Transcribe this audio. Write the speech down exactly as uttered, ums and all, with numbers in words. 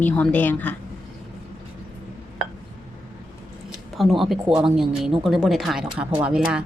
มีหอมแดงค่ะ พอหนูเอาไปคั่วบางอย่างนี้หนูก็เลยบ่ได้ถ่ายดอกค่ะ เพราะว่าเวลา